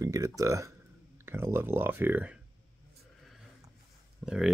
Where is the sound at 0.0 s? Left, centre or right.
Centre.